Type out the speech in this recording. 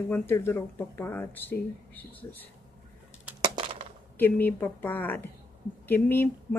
Want their little papad, see? She says, give me papad. Give me my